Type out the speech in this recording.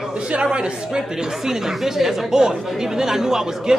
The shit I write is scripted. It was seen in a vision as a boy. Even then I knew I was gifted.